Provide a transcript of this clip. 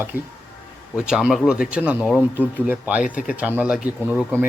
পাখি। ওই চামড়াগুলো দেখছেন না, নরম তুলতুলে, পায়ে থেকে চামড়া লাগিয়ে কোনো রকমে।